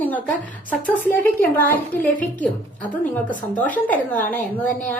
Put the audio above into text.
നിങ്ങൾക്ക് സക്സസ് ലഭിക്കും, ക്ലാരിറ്റി ലഭിക്കും. അത് നിങ്ങൾക്ക് സന്തോഷം തരുന്നതാണ് എന്ന് തന്നെയാണ്.